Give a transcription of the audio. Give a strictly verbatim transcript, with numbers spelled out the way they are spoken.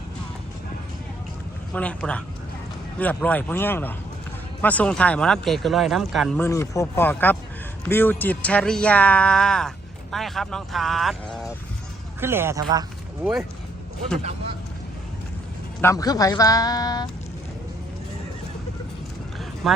เมื่อนี้ปุ่นอ่ะ เรียบร้อยพวกแห้งเนาะ มาส่งถ่ายหมารับใจกระลอยน้ำกัน มือนี้พบพ่อกับบิวจิตรชริยา ไปครับน้องทาร์ ครับ คือแหล่ทำวะ โอ้ย ดำคือไผวะ มา